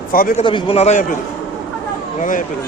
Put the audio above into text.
Fabrikada biz bunlardan yapıyorduk. Bunlardan yapıyorduk.